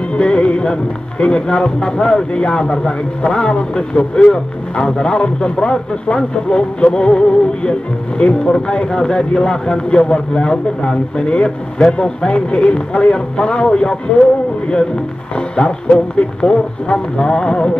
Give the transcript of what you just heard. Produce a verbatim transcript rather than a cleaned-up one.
Benen. Ging ik naar het stadhuis en ja, daar zag ik stralend de chauffeur. Aan zijn arm zijn bruid, een slanke blonde mooie. In het voorbijgaan zei hij lachend, je wordt wel bedankt meneer. We hebben ons fijn geïnstalleerd van al jouw fooien. Daar stond ik voor schandaal.